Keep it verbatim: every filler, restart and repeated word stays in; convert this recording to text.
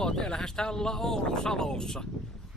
Täällähän sitä ollaan Oulunsalossa.